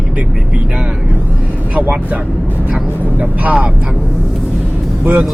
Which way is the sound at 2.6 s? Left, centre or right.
Right.